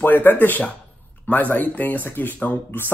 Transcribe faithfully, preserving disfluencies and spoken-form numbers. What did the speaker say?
Pode até deixar, mas aí tem essa questão do